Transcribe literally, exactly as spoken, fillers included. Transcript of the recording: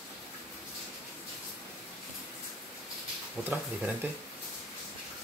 Otra, diferente.